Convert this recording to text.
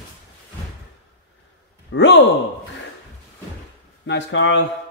Rook. Nice, Carl.